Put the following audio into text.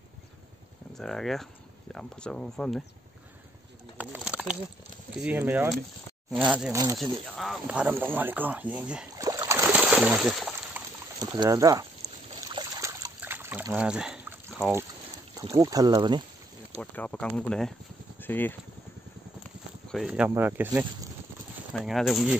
ꯌꯦꯡꯖꯔꯛꯑꯒꯦ, ꯌꯥꯝ ꯐꯖꯕ ꯃꯐꯝꯅꯤ꯫ ꯀꯦꯖꯤ ꯍꯦꯟꯕ ꯌꯥꯎꯋꯦ꯫ ꯉꯥꯁꯦ ꯑꯃꯨꯛ ꯉꯁꯤꯗꯤ ꯌꯥꯝ ꯐꯥꯔꯝꯗꯧ ꯃꯥꯜꯂꯤꯀꯣ, ꯌꯦꯡꯁꯦ꯫ ꯌꯦꯡꯉꯁꯦ, ꯌꯥꯝ ꯐꯖꯔꯗ꯭ꯔꯥ? ꯉꯥꯁꯦ ꯈꯥꯎ ꯊꯨꯝꯀꯣꯛ ꯊꯜꯂꯕꯅꯤ꯫ ꯄꯣꯠ ꯀꯥꯞꯄ ꯀꯥꯡꯕꯨꯅꯦ ꯁꯤꯒꯤ ꯑꯩꯈꯣꯏ ꯏꯌꯥꯝꯕ ꯔꯥꯀꯦꯁꯅꯤ꯫ ꯃꯥꯏ ꯉꯥꯁꯦ ꯑꯃꯨꯛ ꯌꯦꯡ꯫